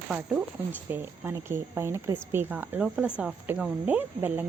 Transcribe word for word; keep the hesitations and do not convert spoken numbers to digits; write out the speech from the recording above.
పాటు ఉంచితే మనకి పైన క్రిస్పీగా, లోపల సాఫ్ట్గా ఉండే బెల్లం.